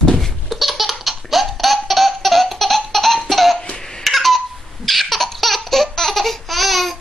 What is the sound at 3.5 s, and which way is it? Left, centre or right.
Laughter, left.